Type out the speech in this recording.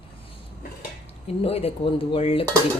ಇನ್ನು ಇದಕ್ಕೆ ಒಂದು ಒಳ್ಳೆ ಕುದಿ.